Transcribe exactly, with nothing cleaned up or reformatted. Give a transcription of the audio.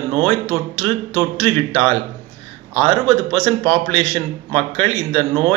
நோய் தொற்று தொற்று விட்டால் அறுபது பர்சன்ட் பாப்புலேஷன் மக்கள் இந்த நோய்.